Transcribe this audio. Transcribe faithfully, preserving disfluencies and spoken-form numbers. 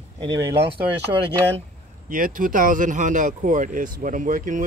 Anyway, long story short again, year two thousand Honda Accord is what I'm working with.